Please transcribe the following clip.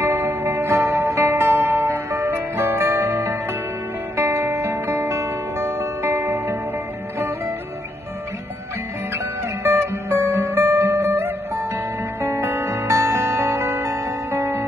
(no speech)